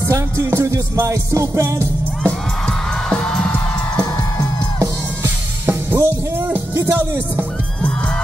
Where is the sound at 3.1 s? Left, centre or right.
Centre.